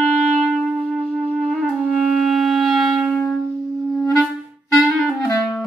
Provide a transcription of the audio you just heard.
(no speech)